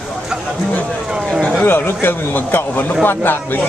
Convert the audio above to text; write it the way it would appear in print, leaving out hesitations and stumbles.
Thế rồi nó kêu mình bằng cậu mà nó quát nạt mình.